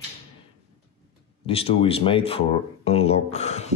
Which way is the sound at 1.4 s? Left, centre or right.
Centre.